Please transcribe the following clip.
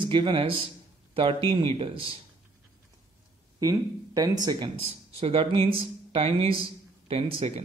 Given as 30 meters in 10 seconds. So that means time is 10 seconds.